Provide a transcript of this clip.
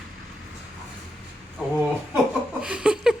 โอ้โห